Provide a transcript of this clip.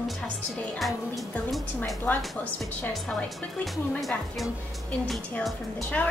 Test today, I will leave the link to my blog post which shares how I quickly clean my bathroom in detail from the shower.